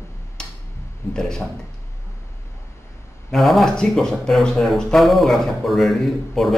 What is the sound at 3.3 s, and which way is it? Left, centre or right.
Speech, centre.